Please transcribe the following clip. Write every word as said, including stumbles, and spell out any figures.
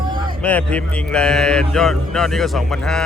แม่พิมพ์อิงแลนด์ยอดยอดนี้ก็ สองพันห้าร้อย